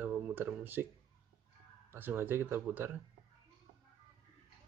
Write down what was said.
Memutar musik, langsung aja kita putar.